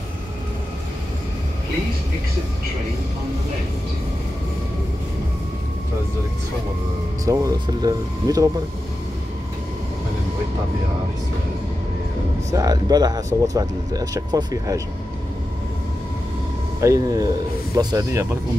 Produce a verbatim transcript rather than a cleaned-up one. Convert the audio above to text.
Please exit the train on the left. تزالك تصور. تصور في المترو برك. أنا نبغي الطبيعة أحسن. ساعة البارحة صورت واحد، chaque fois في حاجة. اي البلاصة هذيا برك.